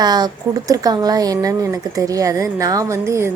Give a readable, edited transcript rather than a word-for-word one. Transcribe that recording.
கொடுத்துருக்காங்களா என்னன்னு எனக்கு தெரியாது. நான் வந்து.